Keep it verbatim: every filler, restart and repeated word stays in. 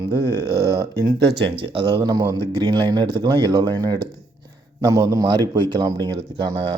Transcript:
வந்து இன்டர்சேஞ்ச், அதாவது நம்ம வந்து க்ரீன் லைனும் எடுத்துக்கலாம், எல்லோ லைனும் எடுத்து நம்ம வந்து மாறி போய்க்கலாம் அப்படிங்கிறதுக்கான.